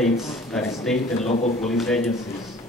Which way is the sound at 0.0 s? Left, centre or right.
Centre.